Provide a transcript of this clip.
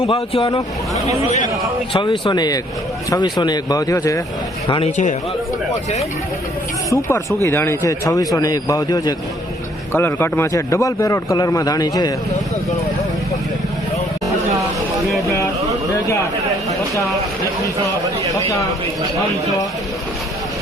શું ભાવ થયો આનો? 2601, 2601 ભાવ થયો છે. ધાણી છે, સુપર સૂકી ધાણી છે. 2601 ભાવ થયો છે. કલર કટમાં છે, ડબલ પેરોટ કલરમાં ધાણી છે. 2000, 2000, 50, 2100, 50, 2200.